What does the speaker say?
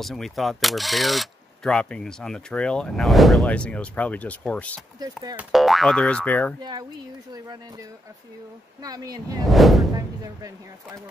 And we thought there were bear droppings on the trail, and now I'm realizing it was probably just horse. There's bear. Oh, there is bear? Yeah, we usually run into a few. Not me and him. The first time he's ever been here. That's why we're